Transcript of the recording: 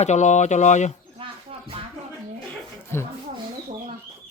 จอรอจอรออยู่ ลาบทอดปลาทอดหมูทำทอดหมูในถุงนะ